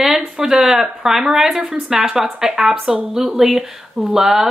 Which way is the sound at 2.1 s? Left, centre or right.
Centre.